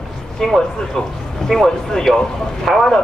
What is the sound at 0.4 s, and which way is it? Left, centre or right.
A man's voice, centre.